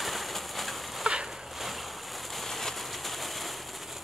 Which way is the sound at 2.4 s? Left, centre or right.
Centre.